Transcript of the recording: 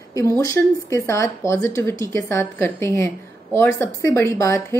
Emotions के साथ, positivity के साथ करते हैं। और सबसे बड़ी बात है।